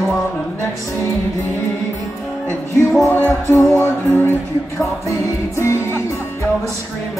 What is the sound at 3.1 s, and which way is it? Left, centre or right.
Music, left.